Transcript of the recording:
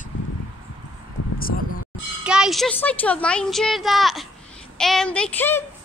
Guys, just like to remind you that they could.